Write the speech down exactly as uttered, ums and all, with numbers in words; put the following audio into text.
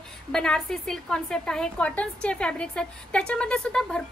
Banarasi silk concept आहे, कॉटन्सचे fabrics आहेत, त्याच्यामध्ये सुद्धा भरपूर.